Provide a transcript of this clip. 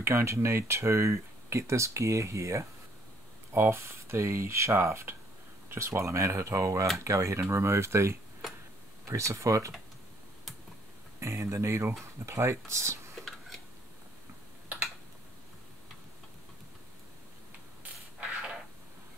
We're going to need to get this gear here off the shaft. Just while I'm at it, I'll go ahead and remove the presser foot and the needle, the plates.